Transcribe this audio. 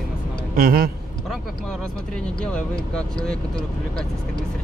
Угу. В рамках рассмотрения дела вы, как человек, который привлекается к административной